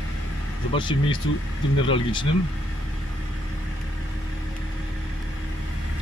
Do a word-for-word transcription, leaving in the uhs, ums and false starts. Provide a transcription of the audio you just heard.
Zobaczcie w miejscu tym newralgicznym.